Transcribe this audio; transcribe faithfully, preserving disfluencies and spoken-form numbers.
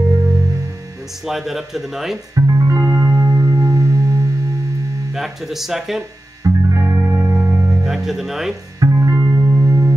Then slide that up to the ninth, back to the second, back to the ninth.